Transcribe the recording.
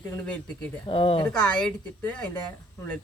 ഇങ്ങോട്ട് വെയിലത്തേക്ക് ഇടുക. എന്നിട്ട് കായ അടിച്ചിട്ട് അതിന്റെ ഉള്ളിൽ.